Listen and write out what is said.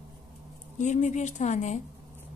21 tane.